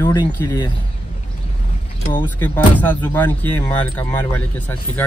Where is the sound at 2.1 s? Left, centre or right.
Centre.